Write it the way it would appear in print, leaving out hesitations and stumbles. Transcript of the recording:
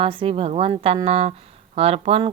Shri भगवंतांना Arpan.